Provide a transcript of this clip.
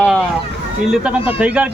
ಇಲ್ಲಿರ್ತಕ್ಕಂಥ ಕೈಗಾರಿಕೆ.